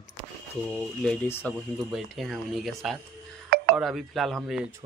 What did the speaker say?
तो लेडीज़ सब वहीं पे बैठे हैं उन्हीं के साथ। और अभी फ़िलहाल हम।